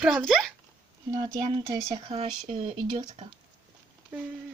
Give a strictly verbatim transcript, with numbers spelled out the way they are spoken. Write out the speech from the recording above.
Prawda? No, Diana to jest jakaś y, idiotka. Mm.